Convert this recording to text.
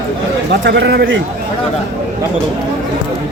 বাচ্চা বেটা না বেটি? দাম কত?